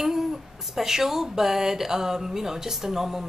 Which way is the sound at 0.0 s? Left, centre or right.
Centre.